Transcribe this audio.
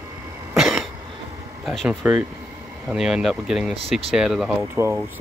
Passion fruit, and you end up with getting the 6 out of the whole 12.